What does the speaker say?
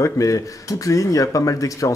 Mais toutes les lignes, il y a pas mal d'expérience.